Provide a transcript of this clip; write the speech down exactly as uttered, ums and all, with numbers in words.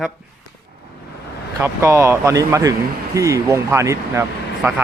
ครับ ครับก็ตอนนี้มาถึงที่วงพาณิชย์นะครับสาขา